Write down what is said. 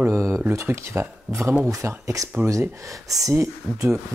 Le truc qui va vraiment vous faire exploser, c'est de